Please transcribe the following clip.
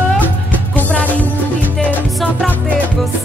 Compraria o mundo inteiro só pra ter você.